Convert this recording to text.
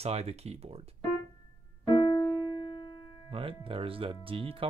Inside the keyboard. Right, there is that D coming.